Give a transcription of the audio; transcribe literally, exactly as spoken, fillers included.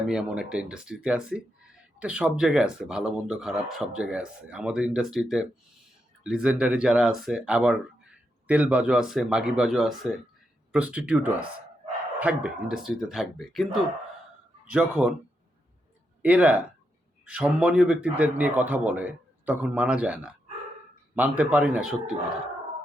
আমি এমন একটা ইন্ডাস্ট্রিতে আছি, এটা সব জায়গায় আছে, ভালো মন্দ খারাপ সব জায়গায় আছে। আমাদের ইন্ডাস্ট্রিতে লিজেন্ডারি যারা আছে, আবার তেলবাজও আছে, মাগিবাজও আছে, প্রস্টিটিউটও আছে, থাকবে, ইন্ডাস্ট্রিতে থাকবে। কিন্তু যখন এরা সম্মানীয় ব্যক্তিদের নিয়ে কথা বলে তখন মানা যায় না, মানতে পারি না, সত্যি কথা।